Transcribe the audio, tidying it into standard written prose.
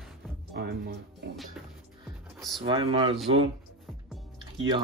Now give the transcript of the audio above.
Einmal und zweimal so. Hier.